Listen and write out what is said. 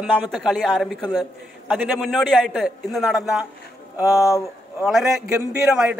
ഒന്നാമത്തെ കളി ആരംഭിക്കുന്നത്. അതിന്റെ മുന്നോടിയായിട്ട് ഇന്ന് നടന്ന വളരെ ഗംഭീരമായിട്ട്.